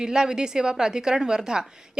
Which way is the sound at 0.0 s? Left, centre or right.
Centre.